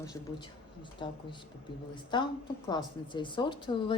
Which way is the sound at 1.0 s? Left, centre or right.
Centre.